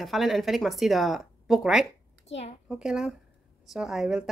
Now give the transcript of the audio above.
Valen and Felix must see the book, right? Yeah. Okay lah. So I will.